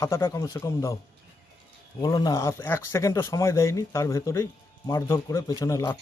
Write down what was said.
খাতাটা কমসে কম দাও। বললো না, এক সেকেন্ডও সময় দেয়নি, তার ভেতরেই মারধর করে পেছনে লাত।